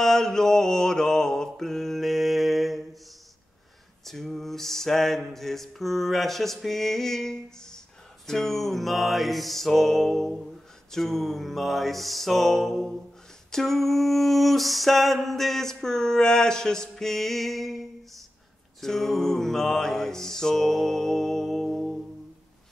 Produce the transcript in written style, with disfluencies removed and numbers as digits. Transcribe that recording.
Lord of bliss, to send his precious peace to my soul, to my soul, to send his precious peace to my soul.